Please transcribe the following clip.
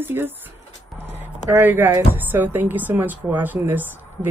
Yes. Alright guys, so thank you so much for watching this video.